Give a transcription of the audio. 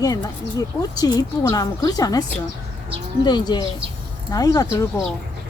이게 꽃이 이쁘고 나면 그러지 않았어. 근데 이제 나이가 들고.